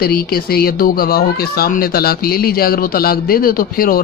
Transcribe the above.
तरीके से या दो गवाहों के सामने तलाक ले ली जाए। अगर वो तलाक दे दे तो फिर।